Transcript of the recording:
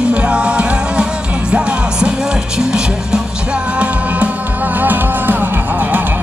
Ránem zdá se mi lehčí všechno vzdát.